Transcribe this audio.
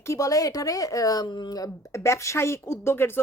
কি বলে এটারে, ব্যবসায়িক উদ্যোগের জন্য।